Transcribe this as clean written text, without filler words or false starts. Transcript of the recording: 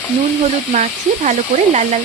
নুন হলুদ মাখিয়ে ভালো করে লাল লাল।